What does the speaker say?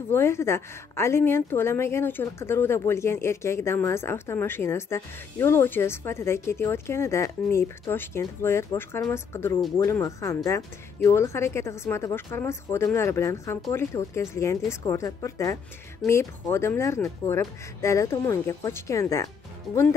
Viloyatida aliment to'lamagani uchun qidiruvda bo'lgan erkak Damas avtomashinasida yo'lovchi sifatida ketayotganida MIB Toshkent viloyat boshqarmasi qidiruv bo'limi hamda yo'l harakati xizmati boshqarmasi xodimlari bilan hamkorlikda o'tkazilgan tezkor tadbirda MIB xodimlarini ko'rib, dala tomonga qochgandi. Bunda.